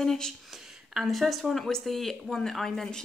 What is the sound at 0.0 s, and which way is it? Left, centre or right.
Speech, centre.